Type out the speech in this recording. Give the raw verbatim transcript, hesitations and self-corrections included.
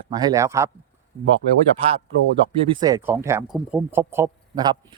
มาให้แล้วครับ บอกเลยว่าอย่าพลาดโปรดอกเบี้ยพิเศษของแถมคุ้มๆครบๆนะครับ